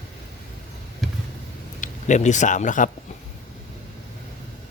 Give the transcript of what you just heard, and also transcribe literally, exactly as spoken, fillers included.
เล่มที่สามแล้วครับ